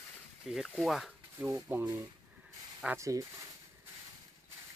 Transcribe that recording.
สิเฮ็ดครัวอยู่หม่องนี้ อาจสิ